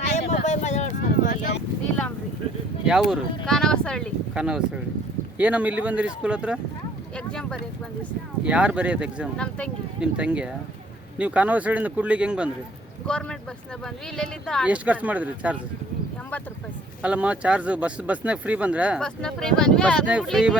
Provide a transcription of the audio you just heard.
ನೀಲಾಂಬ್ರಿ. ಯಾವ ಊರು? ಕಾನವಸಹಳ್ಳಿ. ಕನ್ನವಸಳ್ಳಿ. ಏನಮ್ಮ ಇಲ್ಲಿ ಬಂದಿರಿ ಸ್ಕೂಲ್ ಹತ್ರ? ಎಕ್ಸಾಮ್ ಬರೆಯಕ್ಕೆ ಬಂದ್ವಿ ಸರ್. ಯಾರು ಬರೆಯೋದು ಎಕ್ಸಾಮ್? ನಮ್ಮ ತಂಗಿ. ನಿಮ್ಮ ತಂಗಿ. ನೀವು ಕನವಸಳ್ಳಿಯಿಂದ ಕೂಡ್ಲಿಕ್ಕೆ ಹೆಂಗೆ ಬಂದ್ರಿ? ಗೌರ್ಮೆಂಟ್ ಬಸ್ನ ಬಂದ್ವಿ. ಇಲ್ಲೆಲ್ಲಿದ್ದ. ಎಷ್ಟು ಖರ್ಚು ಮಾಡಿದ್ರಿ ಚಾರ್ಜ್? 80 ರೂಪಾಯಿ ಸರ್. ಅಲ್ಲಮ್ಮ, ಚಾರ್ಜ್ ಬಸ್ನಾಗ ಫ್ರೀ ಬಂದ್ರ? ಬಸ್ನ ಫ್ರೀ ಬಂದ್ವಿ. ಬಸ್ನಾಗ ಫ್ರೀ.